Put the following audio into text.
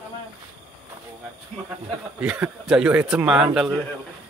Ya, jayo cemandal.